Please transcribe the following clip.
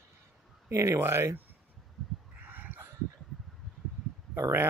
Anyway, around.